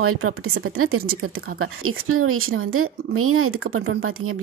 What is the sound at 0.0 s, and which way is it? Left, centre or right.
Speech, right.